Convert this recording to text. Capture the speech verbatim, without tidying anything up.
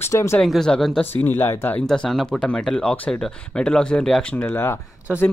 Times ಎಲ್ಲ increase ಆಗೋಂಥ scene ಇಲ್ಲ, ಆಯಿತಾ? ಇಂಥ ಸಣ್ಣ ಪುಟ್ಟ metal oxide metal oxide reaction ಎಲ್ಲ. ಸೊ.